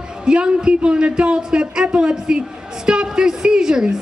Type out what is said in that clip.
Young people and adults who have epilepsy stop their seizures.